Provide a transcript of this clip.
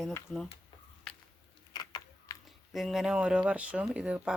നിൽക്കുന്നു. ഇതിങ്ങനെ ഓരോ വർഷവും ഇത്.